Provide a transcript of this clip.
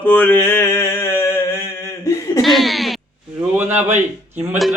રે. રોવો ના ભાઈ, હિંમત.